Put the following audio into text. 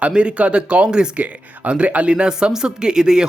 ಅಮೆರಿಕಾದ ಕಾಂಗ್ರೆಸ್ಗೆ, ಅಂದ್ರೆ ಅಲ್ಲಿನ ಸಂಸತ್ಗೆ ಇದೆಯೇ?